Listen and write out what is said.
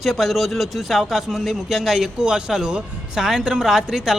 వచ్చే 10 రోజుల్లో చూసే అవకాశం ఉంది. ముఖ్యంగా ఎక్కువ వర్షాలు సాయంత్రం, రాత్రి.